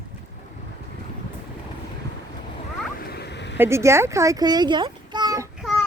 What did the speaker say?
Hadi gel kaykaya gel.